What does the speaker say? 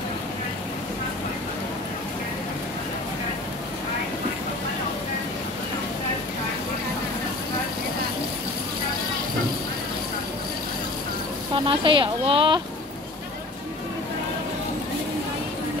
Panasnya ya Allah.